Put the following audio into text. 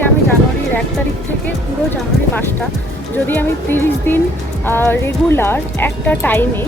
আমি জানুয়ারির 1 তারিখ থেকে পুরো জানুয়ারি মাসটা যদি আমি 30 দিন রেগুলার একটা টাইমে।